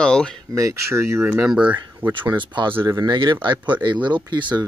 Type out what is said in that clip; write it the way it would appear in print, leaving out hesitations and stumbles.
So make sure you remember which one is positive and negative. I put a little piece of